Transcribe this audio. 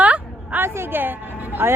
Ah, sige.